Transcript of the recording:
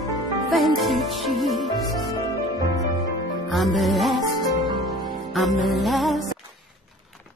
Thank you, Jesus. I'm blessed. I'm blessed.